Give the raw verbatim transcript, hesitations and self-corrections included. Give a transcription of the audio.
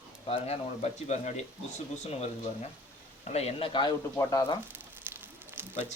பாருங்கள், நம்மளோட பஜ்ஜி பாருங்கள், அப்படியே புசு புசுன்னு வருது பாருங்கள். நல்லா எண்ணெய் காய விட்டு போட்டால் தான் பஜ்ஜி.